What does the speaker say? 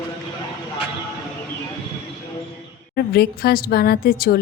Breakfast বানাতে চলে।